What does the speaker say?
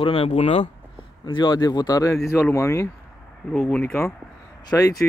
Vreme bună, în ziua de votare, de ziua lui mami, lui bunica. Și aici.